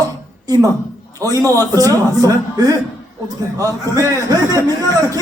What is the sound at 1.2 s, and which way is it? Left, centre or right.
A man's voice, right.